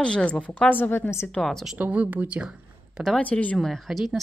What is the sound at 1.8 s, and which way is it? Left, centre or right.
Speech, right.